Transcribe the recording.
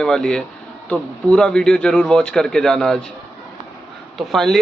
वाली है, तो पूरा वीडियो ज़रूर वॉच करके जाना आज। तो फाइनली।